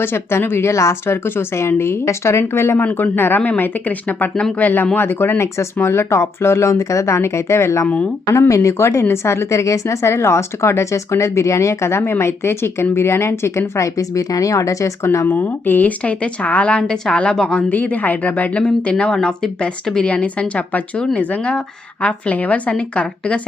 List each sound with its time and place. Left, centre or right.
0.0 s a woman's voice: left
1.0 s a woman's voice: left
13.8 s speech: left
15.3 s speech: left
21.0 s speech: centre